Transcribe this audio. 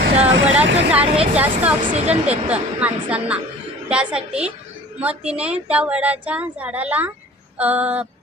वडाचं झाड हे जास्त ऑक्सिजन देतं माणसांना, त्यासाठी मग तिने त्या वडाच्या झाडाला.